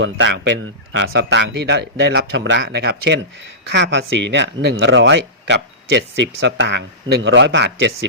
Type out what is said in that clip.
วนต่างเป็นสตางค์ที่ได้รับชำระนะครับ เช่น ค่าภาษีเนี่ย100 กับ 70 สตางค์100 บาท 70